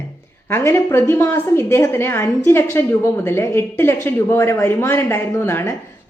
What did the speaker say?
അങ്ങനെ പ്രതിമാസം ഇദ്ദേഹത്തിന് 5 ലക്ഷം രൂപ മുതൽ 8 ലക്ഷം രൂപ വരെ വരുമാനം ഉണ്ടായിരുന്നു എന്നാണ്.